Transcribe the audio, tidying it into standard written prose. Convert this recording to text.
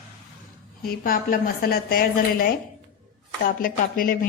हे पहा, आपला मसाला तयार झालेला आहे. तर आपल्या कापलेल्या.